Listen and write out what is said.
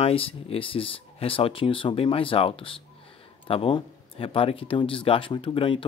Esses ressaltinhos são bem mais altos, tá bom? Repare que tem um desgaste muito grande.